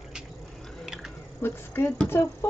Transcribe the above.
Looks good so far.